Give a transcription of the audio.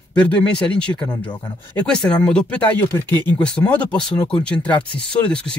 Per 2 mesi all'incirca non giocano. E questa è un'arma a doppio taglio perché in questo modo possono concentrarsi solo ed esclusivamente